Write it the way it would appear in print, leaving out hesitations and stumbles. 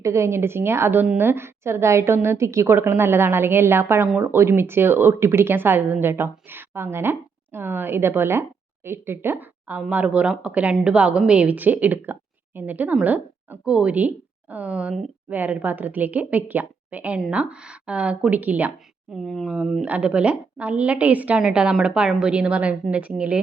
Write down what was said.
ഇട്ട് കഴിഞ്ഞിട്ടുണ്ടെങ്കിൽ അതൊന്ന് ചെറുതായിട്ടൊന്ന് തിക്കി കൊടുക്കണം, നല്ലതാണ്. അല്ലെങ്കിൽ എല്ലാ പഴങ്ങളും ഒരുമിച്ച് ഒട്ടിപ്പിടിക്കാൻ സാധ്യതയുണ്ട് കേട്ടോ. അപ്പം അങ്ങനെ ഇതേപോലെ ഇട്ടിട്ട് മറുപുറം ഒക്കെ രണ്ട് ഭാഗവും വേവിച്ച് എടുക്കുക. എന്നിട്ട് നമ്മൾ കോരി വേറൊരു പാത്രത്തിലേക്ക് വെക്കുക. അപ്പം എണ്ണ കുടിക്കില്ല. അതേപോലെ നല്ല ടേസ്റ്റാണ് കേട്ടോ നമ്മുടെ പഴംപൊരി എന്ന് പറഞ്ഞിട്ടുണ്ടെങ്കിൽ.